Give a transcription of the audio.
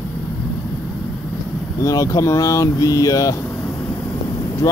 And then I'll come around the